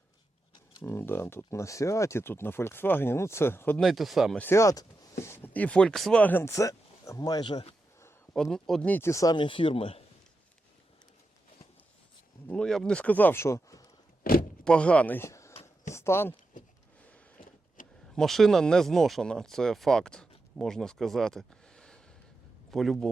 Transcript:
Да, тут на Сіаті, тут на Volkswagen. Ну, це одне й те саме. Seat і Volkswagen — це майже одні й ті самі фірми. Ну, я б не сказав, що поганий стан. Машина не зношена, це факт, можна сказати. По-любому.